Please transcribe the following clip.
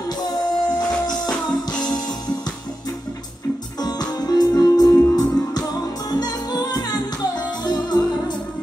More. Humble me more and more.